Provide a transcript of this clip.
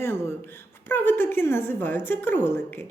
Вправи таки називаються кролики.